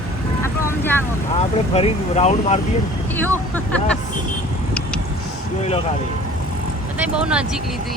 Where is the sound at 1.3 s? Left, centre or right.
Left.